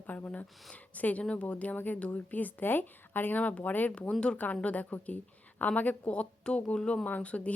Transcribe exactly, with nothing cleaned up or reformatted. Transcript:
পারবো না, সেই জন্য বৌদি আমাকে দুই পিস দেয়। আর এখানে আমার বরের বন্ধুর কাণ্ড দেখো কি, আমাকে কতগুলো মাংস দিয়ে।